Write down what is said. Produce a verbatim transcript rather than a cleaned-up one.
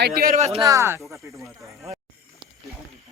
वर बसला.